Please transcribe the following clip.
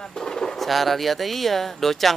Cara lihatnya iya, docang.